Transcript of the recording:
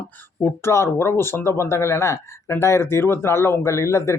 உற்றார் உறவு சொந்த பந்தங்கள் என 2024 உங்கள் இல்லத்திற்கு.